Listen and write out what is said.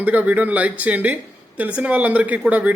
ముందుగా వీడియోని లైక్ చేయండి, తెలిసిన వాళ్ళందరికీ కూడా.